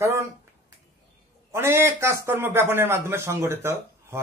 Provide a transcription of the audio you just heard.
কারণ অনেক কাজকর্ম ব্যাপনের মাধ্যমে সংগঠিত হয়।